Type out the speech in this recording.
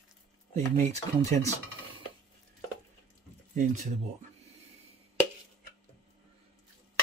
The meat contents into the wok.